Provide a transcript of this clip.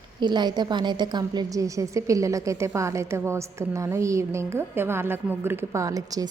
ఇలా అయితే పని అయితే కంప్లీట్ చేసేసి పిల్లలకైతే పాలైతే పోస్తున్నాను ఈవినింగ్. వాళ్ళకి ముగ్గురికి పాలు ఇచ్చేసి.